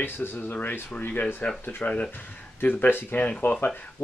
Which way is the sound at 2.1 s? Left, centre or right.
Left.